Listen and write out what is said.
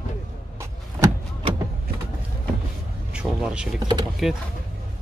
Чордараш электропакет.